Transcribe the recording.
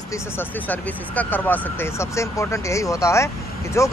सस्ती से सस्ती सर्विस इसका करवा सकते हैं। सबसे इम्पोर्टेंट यही होता है कि जो।